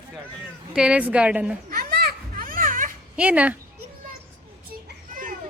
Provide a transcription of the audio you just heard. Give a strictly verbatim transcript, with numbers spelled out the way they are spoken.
Terrace garden. ಏನ?